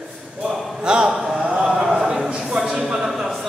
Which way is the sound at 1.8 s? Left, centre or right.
Centre.